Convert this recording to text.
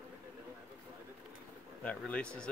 That releases